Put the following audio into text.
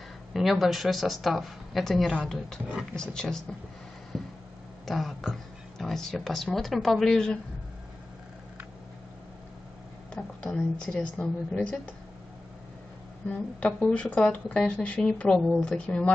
У нее большой состав. Это не радует, если честно. Так, давайте ее посмотрим поближе. Так вот она интересно выглядит. Ну, такую шоколадку, конечно, еще не пробовала такими.